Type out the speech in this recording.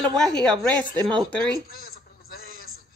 Why he arrested Mo3?